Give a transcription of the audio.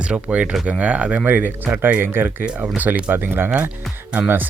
போயிட்டுருக்குங்க. அதே மாதிரி இது எக்ஸாக்டாக எங்கே இருக்குது அப்படின்னு சொல்லி பார்த்தீங்கன்னாங்க, நம்ம.